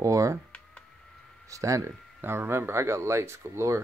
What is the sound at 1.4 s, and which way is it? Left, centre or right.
Speech, right.